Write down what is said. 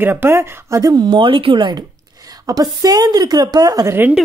அது மாலிக்யூல் ஆகிடும். அப்போ சேர்ந்துருக்கிறப்ப அது ரெண்டு.